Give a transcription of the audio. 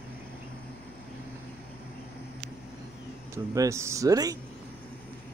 准备实力。